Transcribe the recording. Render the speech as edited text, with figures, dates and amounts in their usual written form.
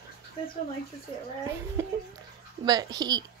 This one likes to sit right here. But he